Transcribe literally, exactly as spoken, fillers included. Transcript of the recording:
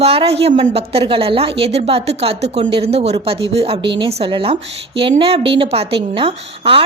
வாராகி அம்மன் பக்தர்களெல்லாம் எதிர்பார்த்து காத்து கொண்டிருந்த ஒரு பதிவு அப்படின்னே சொல்லலாம். என்ன அப்படின்னு பார்த்தீங்கன்னா,